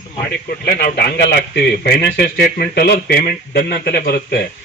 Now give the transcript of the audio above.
ಮಾಡಿ ಕೊಟ್ಲೆ ನಾವು ಡಾಂಗಲ್ ಹಾಕ್ತಿವಿ. ಫೈನಾನ್ಷಿಯಲ್ ಸ್ಟೇಟ್ಮೆಂಟ್ ಅಲ್ಲೂ ಅದು ಪೇಮೆಂಟ್ ಡನ್ ಅಂತಲೇ ಬರುತ್ತೆ.